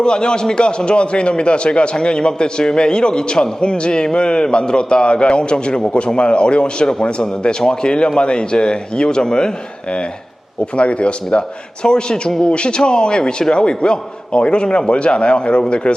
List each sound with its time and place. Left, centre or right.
0.0 s a man's voice: left
10.8 s a man's voice: left